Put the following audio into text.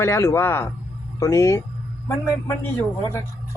แล้วหรือว่าตัวนี้ มันไม่มันมีอยู่รถนะ